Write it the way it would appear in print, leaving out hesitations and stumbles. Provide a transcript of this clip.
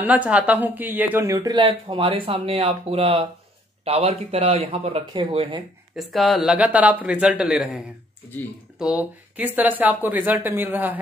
जानना चाहता हूं कि ये जो न्यूट्रीलाइफ हमारे सामने आप पूरा टावर की तरह यहाँ पर रखे हुए हैं, इसका लगातार आप रिजल्ट ले रहे हैं जी, तो किस तरह से आपको रिजल्ट मिल रहा है?